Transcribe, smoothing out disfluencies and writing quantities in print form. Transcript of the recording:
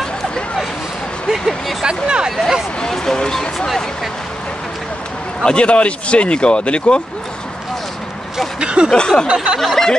Как надо. А где товарищ Пшенникова? Далеко?